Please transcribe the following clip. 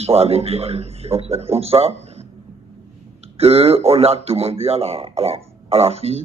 Sont allés. Donc, c'est comme ça qu'on a demandé à la fille.